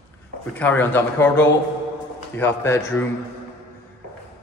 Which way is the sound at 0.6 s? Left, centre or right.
Centre.